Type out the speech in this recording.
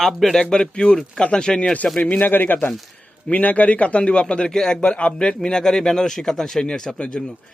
Update একবারে pure কাতান শাড়ি নিয়ে আসছি আপনি, মিনাকারি কাতান, মিনাকারি কাতান দিব আপনাদেরকে একবার আপডেট মিনাকারি বেনারসি কাতান শাড়ি নিয়ে আসছি আপনার জন্য।